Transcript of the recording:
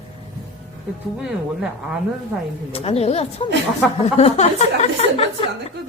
두 분이 원래 아는 사이신 거죠? 아니요, 여기가 처음 만났어요. 며칠 안 됐어요. 며칠 안 됐거든.